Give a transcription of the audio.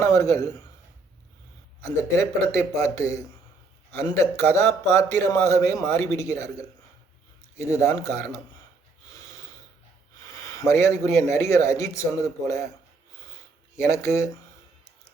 மாணவர்கள் அந்த திரைப்படத்தை பார்த்து அந்த கதாபாத்திரமாகவே மாறிவிடுகிறார்கள். இதுதான் காரணம். மரியாதைக்குரிய நடிகர் அஜித் சொன்னது போல, எனக்கு.